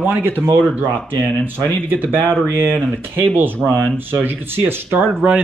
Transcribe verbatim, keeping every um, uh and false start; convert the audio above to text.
I want to get the motor dropped in, and so I need to get the battery in and the cables run. So as you can see, I started running.